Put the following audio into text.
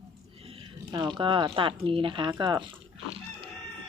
เราก็ตัดนี้นะคะก็